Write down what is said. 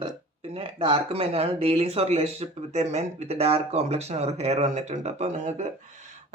പിന്നെ dark മെനാണ്. Dealings or relationship with a men with dark complexion or hair വന്നിട്ടുണ്ട്. അപ്പോൾ നിങ്ങൾക്ക്